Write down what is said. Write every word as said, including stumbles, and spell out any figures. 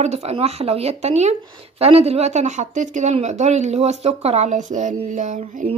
برضو في أنواع حلويات تانية. فأنا دلوقتي أنا حطيت كده المقدار اللي هو السكر على.